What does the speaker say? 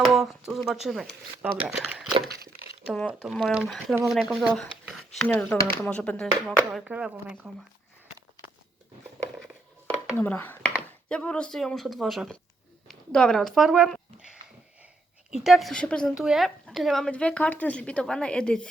To zobaczymy. Dobra. To moją lewą ręką to się nie da. Dobra, to może będę trzymał kamerkę lewą ręką. Dobra. Ja po prostu ją już otworzę. Dobra, otwarłem. I tak to się prezentuje. Tutaj mamy dwie karty z limitowanej edycji.